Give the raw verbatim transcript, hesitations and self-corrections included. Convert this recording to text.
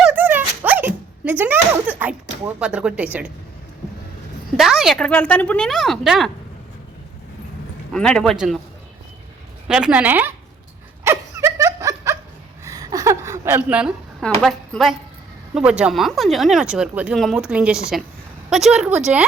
అవుతుందిరా. ఓయ్, నిజంగానే అవుతుంది. అయిపో, బద్దలు కొట్టేశాడు. దా, ఎక్కడికి వెళ్తాను ఇప్పుడు నేను? దా అన్నాడు బొజ్జును. వెళ్తున్నానే, వెళ్తున్నాను. Bye bye. నువ్వు బొజ్జమ్మా కొంచెం, నేను వచ్చే వరకు బొజ్జు. ఇంకో మూత క్లీన్ చేసేసాను. వచ్చే వరకు బొజ్జే.